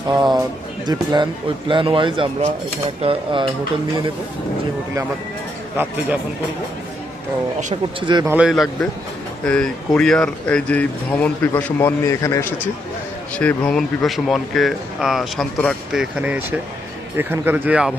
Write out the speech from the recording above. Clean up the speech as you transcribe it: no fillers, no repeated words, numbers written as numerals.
যে প্ল্যান, ওই plan wise আমরা এখানে একটা হোটেল নিয়ে নেব, যে হোটেলে আমরা রাত্রি যাপন করব। তো আশা করছি যে ভালোই লাগবে। এই কোরিয়ার এই যে ভ্রমণ পিপাসু মন নিয়ে এখানে এসেছি, সেই ভ্রমণ পিপাসু মনকে শান্ত রাখতে এখানে এসে এখানকার যে আবহাওয়া।